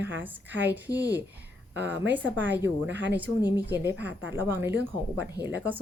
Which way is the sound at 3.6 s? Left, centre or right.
Centre.